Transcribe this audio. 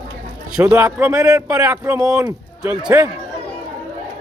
শুধু আক্রমণের পরে আক্রমণ চলছে।